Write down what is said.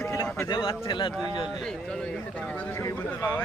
খুঁজে পাচ্ছে না দুইজনে।